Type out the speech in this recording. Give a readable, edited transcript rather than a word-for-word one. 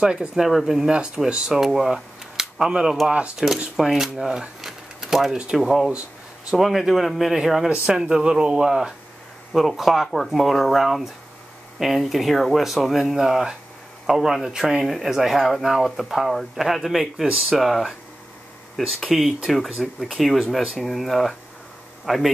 Like it's never been messed with, so I'm at a loss to explain why there's two holes. So what I'm going to do in a minute here, I'm going to send the little clockwork motor around, and you can hear it whistle, and then I'll run the train as I have it now with the power. I had to make this key too, because the key was missing, and I made